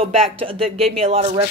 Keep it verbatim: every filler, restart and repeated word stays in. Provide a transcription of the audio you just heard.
Back to that gave me a lot of reference.